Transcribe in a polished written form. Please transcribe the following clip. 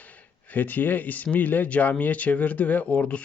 Fethiye ismiyle camiye çevirdi ve ordusu.